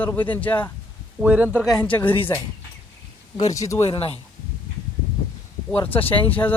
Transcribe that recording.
रुपये त्यांच्या वैरण तर काय ह्यांच्या घरीच आहे, घरचीच वैरण आहे. वरचा 86,000.